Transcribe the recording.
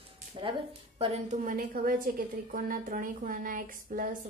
બરાબર? પરંતુ મને ખબર છે કે ત્રિકોણના ત્રણેય ખૂણાના એક્સ પ્લસ.